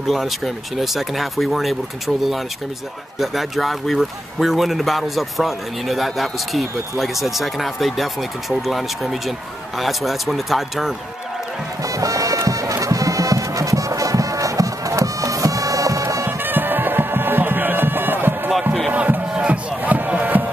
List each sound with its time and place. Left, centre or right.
0.0 s speech: centre
3.2 s speech: centre
11.8 s bagpipes: right
16.3 s music: right